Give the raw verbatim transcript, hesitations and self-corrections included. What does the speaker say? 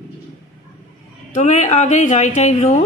तो मैं आ गई राइट आईब्रो।